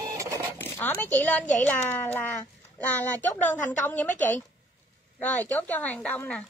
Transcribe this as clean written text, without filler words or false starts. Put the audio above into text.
Đó, mấy chị lên vậy là chốt đơn thành công nha mấy chị. Rồi chốt cho Hoàng Đông nè.